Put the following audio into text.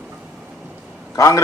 Congress.